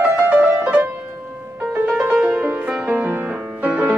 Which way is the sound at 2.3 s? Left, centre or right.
Right.